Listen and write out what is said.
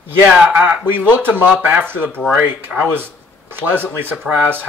Yeah, we looked them up after the break. I was pleasantly surprised.